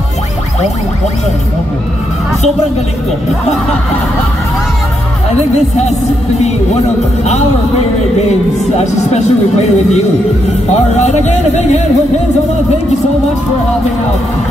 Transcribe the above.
너무, 너무, 너무. Sobrang galing ko. I think this has to be one of our favorite games, especially we played with you. All right, again, a big hand for Kenzo. Thank you so much for helping out.